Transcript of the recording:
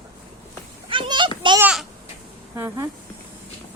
Anne, beni. Hı.